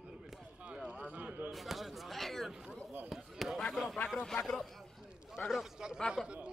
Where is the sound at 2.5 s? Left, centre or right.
Centre.